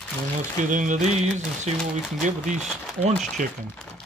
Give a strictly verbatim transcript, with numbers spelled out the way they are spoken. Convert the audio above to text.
And let's get into these and see what we can get with these orange chicken.